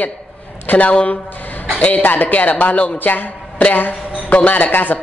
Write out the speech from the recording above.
ក្នុងអេតតកៈរបស់លោកម្ចាស់ព្រះកុមារកស្ស។